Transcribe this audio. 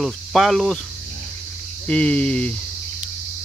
Los palos y.